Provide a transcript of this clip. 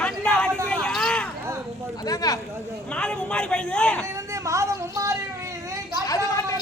அந்த அதிசயம். அதாங்க. மாதம் மும்மாரி பெய்யுது. இருந்து மாதம் மும்மாரி பெய்யுது. அது மட்டும்.